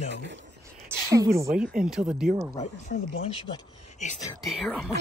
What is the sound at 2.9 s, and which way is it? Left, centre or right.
Speech, left.